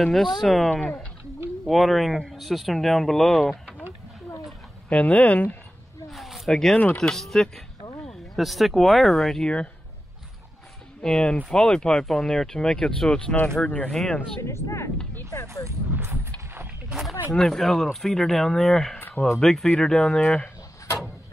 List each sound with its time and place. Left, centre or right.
0.0 s speech: centre
0.7 s speech: centre
1.7 s speech: centre
4.8 s speech: left
6.0 s a sound: centre
6.5 s speech: centre
11.0 s speech: centre
14.4 s speech: left
15.9 s speech: right
17.3 s speech: centre
18.9 s a sound: left
19.4 s speech: centre